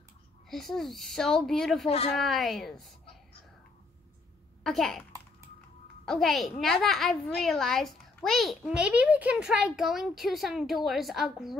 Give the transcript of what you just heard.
This is so beautiful, guys. Okay. Okay, now that I've realized, wait, maybe we can try going to some doors.